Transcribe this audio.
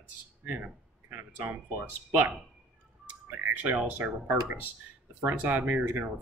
That's, you know, kind of its own plus. But they actually all serve a purpose. The front side mirror is going to